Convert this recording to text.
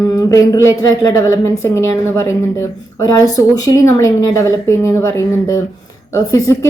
Brain related ആയിട്ടുള്ള developments എങ്ങനെയാണെന്ന് പറയുന്നുണ്ട്. ഒരാൾ സോഷ്യലി നമ്മൾ എങ്ങനെയാണ് ഡെവലപ്പ് ചെയ്യുന്നതെന്ന് പറയുന്നുണ്ട്. ഫിസിക്കലി.